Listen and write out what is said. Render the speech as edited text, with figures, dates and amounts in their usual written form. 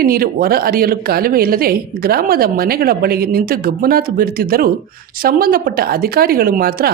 ನೀರು ಹೊರ ಹರಿಯಲು ಕಾಲುವೆ ಇಲ್ಲದೆ ಗ್ರಾಮದ ಮನೆಗಳ ಬಳಿ ನಿಂತು ಗಬ್ಬುನಾಥ ಬೀರುತ್ತಿದ್ದರೂ ಸಂಬಂಧಪಟ್ಟ ಅಧಿಕಾರಿಗಳು ಮಾತ್ರ.